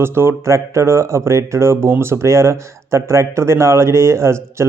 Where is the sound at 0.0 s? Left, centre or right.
Right.